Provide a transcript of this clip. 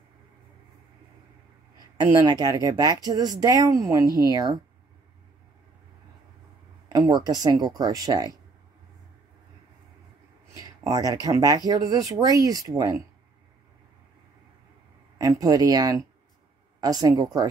And then I got to go back to this down one here and work a single crochet. Oh, I got to come back here to this raised one and put in a single crochet.